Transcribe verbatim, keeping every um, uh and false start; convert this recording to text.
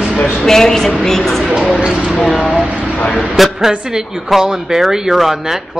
Barry's a big supporter, you know. The president, you call him Barry, you're on that.